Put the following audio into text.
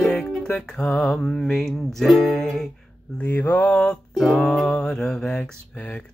The coming day, leave all thought of expectation.